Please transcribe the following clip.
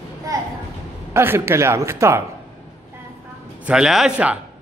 ثلاثة. آخر كلام، اختار. ثلاثة.